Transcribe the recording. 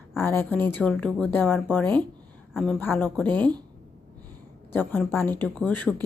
আর এখন এই ঝোলটুকু দেওয়ার পরে আমি ভালো করে যখন পানিটুকু শুকিয়ে